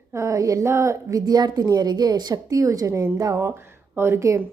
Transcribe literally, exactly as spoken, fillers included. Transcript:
ಎಲ್ಲ ವಿದ್ಯಾರ್ಥಿನಿಯರಿಗೆ ಶಕ್ತಿ ಯೋಜನೆಯಿಂದ ಅವ್ರಿಗೆ.